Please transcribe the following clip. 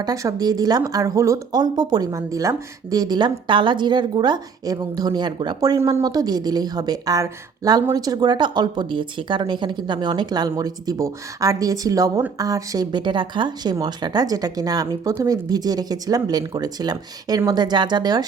সব দিয়ে দিলাম, আর হলুদ অল্প পরিমাণ দিলাম। দিয়ে দিলাম টালা জিরার গুঁড়া এবং ধনিয়ার গুঁড়া পরিমাণ মতো দিয়ে দিলেই হবে। আর লাল মরিচের গুঁড়াটা অল্প দিয়েছি, কারণ এখানে কিন্তু আমি অনেক লাল মরিচ দিব। আর দিয়েছি লবণ আর সেই বেটে রাখা সেই মশলাটা, যেটা কিনা আমি প্রথমে ভিজিয়ে রেখেছিলাম, ব্লেন্ড করেছিলাম। এর মধ্যে যা যা দেওয়ার।